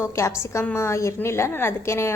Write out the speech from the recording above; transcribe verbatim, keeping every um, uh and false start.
Capsicum ಇರಲಿಲ್ಲ, ನಾನು ಅದಕ್ಕೇ.